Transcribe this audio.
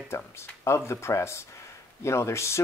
Victims of the press. You know, they're